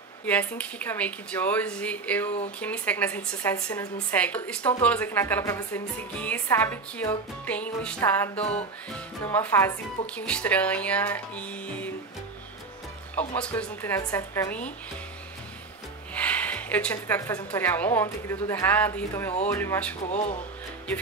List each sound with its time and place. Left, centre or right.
0.2 s a woman's voice: centre
8.4 s speech: left
8.9 s speech: centre
13.3 s a woman's voice: centre
16.2 s a woman's voice: centre
20.1 s speech: left